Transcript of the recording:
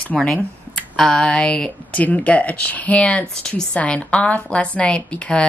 Morning. I didn't get a chance to sign off last night because